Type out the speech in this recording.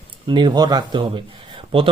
নির্ভর রাখতে হবে। প্রথম।